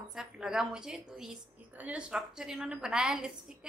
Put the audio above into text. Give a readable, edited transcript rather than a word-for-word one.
Concept लगा मुझे। तो इसका जो स्ट्रक्चर इन्होंने बनाया है लिपस्टिक का।